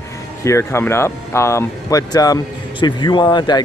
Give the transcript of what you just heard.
here coming up. So if you want that